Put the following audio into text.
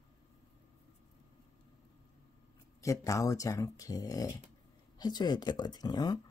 이렇게 나오지 않게 해줘야 되거든요.